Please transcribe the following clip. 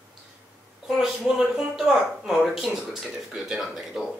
この紐の、本当は、まあ俺金属つけて吹く予定なんだけど。